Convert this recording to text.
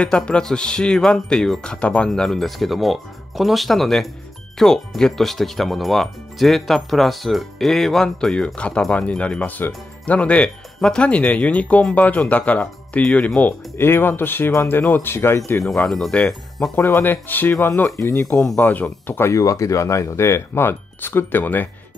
ゼータプラス C1 っていう型番になるんですけども、この下のね、今日ゲットしてきたものはゼータプラス A1 という型番になります。なので、単にね、ユニコーンバージョンだからっていうよりも A1 と C1 での違いっていうのがあるので、これはね、C1 のユニコーンバージョンとかいうわけではないので、作ってもね、